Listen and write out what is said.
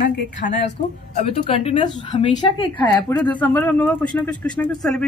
Cake खाना है उसको। अभी तो कंटिन्यूस हमेशा केक खाया है, पूरे दिसंबर में हम लोग का कुछ ना कुछ सेलिब्रेशन।